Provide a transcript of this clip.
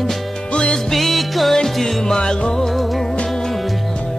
Please be kind to my lonely heart.